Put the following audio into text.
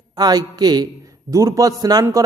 আইকে দূরপথ স্নান করা।